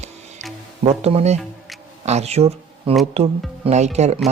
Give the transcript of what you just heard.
বর্তমানে আর্যর নতুন নায়িকার।